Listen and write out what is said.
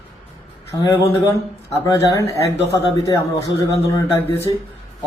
সংগ্রামী বন্ধুগণ, আপনারা জানেন এক দফা দাবিতে আমরা অসহযোগ আন্দোলনের ডাক দিয়েছি।